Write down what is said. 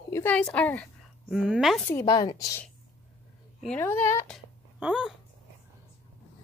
You guys are messy bunch. You know that? Huh?